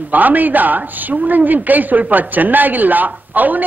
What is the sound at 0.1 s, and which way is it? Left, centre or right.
A woman's voice, right.